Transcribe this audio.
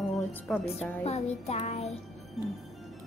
Oh, it's probably died. Probably die.